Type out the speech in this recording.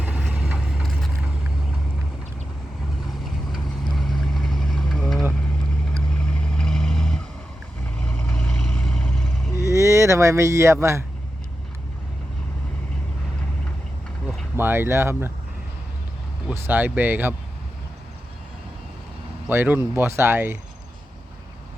เอ๊ะ ทำไมไม่เหยียบอ่ะ โอ้ มาอีกแล้วครับนะ โอ้ สายเบรกครับ วัยรุ่นบอไซค์